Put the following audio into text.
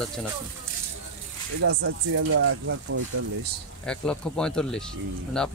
যাচ্ছেন আপনি? এটা চাচ্ছি হলো 1,45,000। 1,45,000। মানে।